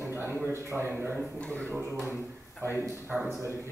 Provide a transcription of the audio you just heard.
Anywhere to try and learn from CoderDojo and by departments of education.